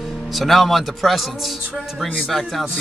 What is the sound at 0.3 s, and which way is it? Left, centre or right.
A man's voice, centre.